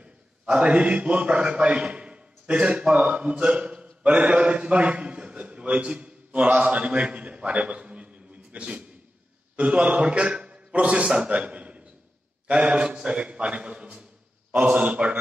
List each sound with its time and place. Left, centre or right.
0.0 s a man's voice: centre